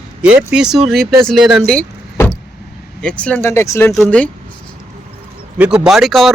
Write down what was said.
ఏ పీసు replace లేదండి. Excellent అంటే excellent ఉంది. మీకు బాడీ కవర్.